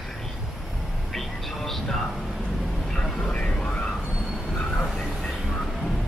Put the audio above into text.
に便乗した詐欺の電話がかかってきています。